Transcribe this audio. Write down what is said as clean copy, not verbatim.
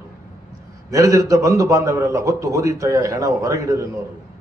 ನೆರೆದಿದ್ದ ಬಂಧು ಬಾಂಧವರೆಲ್ಲ ಹೊತ್ತು ಹೋದೀತಯ್ಯ ಹೆಣವ ಹೊರಗಿಡರೆನ್ನುವರು.